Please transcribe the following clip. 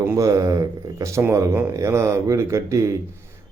ரொம்ப கஷ்டமாக இருக்கும். ஏன்னா வீடு கட்டி.